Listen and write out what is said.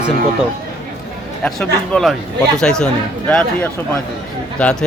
কত? 120 বলা হয়েছে। কত চাইছে উনি? রাত 135। রাত।